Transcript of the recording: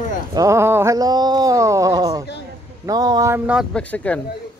Oh, hello. No, I'm not Mexican.